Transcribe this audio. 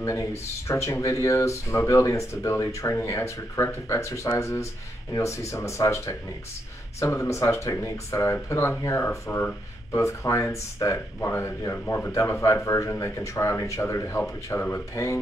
Many stretching videos, mobility and stability training, corrective exercises, and you'll see some massage techniques. Some of the massage techniques that I put on here are for both clients that want to, more of a dummified version they can try on each other to help each other with pain.